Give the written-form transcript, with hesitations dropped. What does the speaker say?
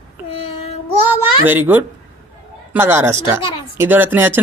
Goa. Very good. Maharashtra. இதோட எத்தனை ஆச்சு?